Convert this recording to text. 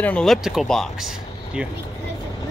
An elliptical box. Because it